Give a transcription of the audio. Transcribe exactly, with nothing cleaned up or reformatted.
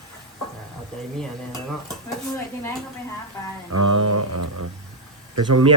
เอาใจเมียแน่เนาะ เมื่อยๆที่ไหนเขาไปหาปลา อ๋ออ๋ออ๋อไปส่งเมีย